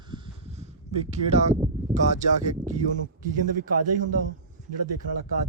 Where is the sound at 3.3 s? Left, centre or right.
Right.